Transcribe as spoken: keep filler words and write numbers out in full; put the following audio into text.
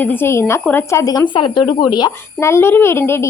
സ്ഥിതി ചെയ്യുന്ന കുറച്ചധികം സ്ഥലത്തോടു കൂടിയ നല്ലൊരു വീടിന്റെ.